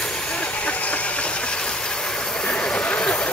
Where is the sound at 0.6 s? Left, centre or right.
Left.